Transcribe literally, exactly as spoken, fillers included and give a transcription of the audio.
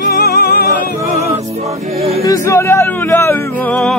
Soleil ou la.